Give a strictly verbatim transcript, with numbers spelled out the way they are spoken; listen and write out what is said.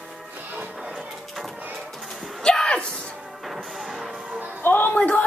Yes! Oh my god!